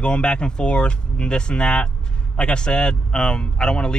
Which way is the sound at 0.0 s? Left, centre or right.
Left.